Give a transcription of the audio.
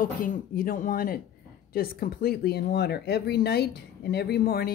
You don't want it just completely in water. Every night and every morning.